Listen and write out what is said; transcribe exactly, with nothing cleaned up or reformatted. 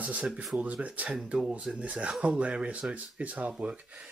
As I said before, there's about ten doors in this whole area, so it's, it's hard work.